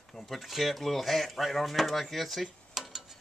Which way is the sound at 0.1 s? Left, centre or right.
Centre.